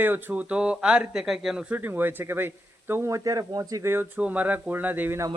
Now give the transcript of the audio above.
ગયો છું. તો આ રીતે કંઈક એનું શૂટિંગ હોય છે કે ભાઈ, તો હું અત્યારે પહોંચી ગયો છું મારા કુળના દેવીના.